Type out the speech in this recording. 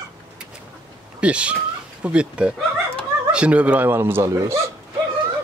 Bir. Bu bitti. Şimdi öbür hayvanımızı alıyoruz.